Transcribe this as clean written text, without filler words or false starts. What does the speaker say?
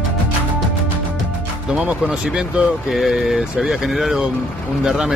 Tomamos conocimiento que se había generado un derrame.